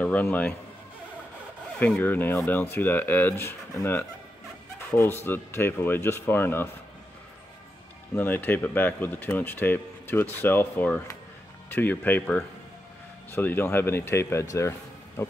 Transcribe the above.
I run my fingernail down through that edge, and that pulls the tape away just far enough. And then I tape it back with the 2-inch tape to itself or to your paper so that you don't have any tape edge there.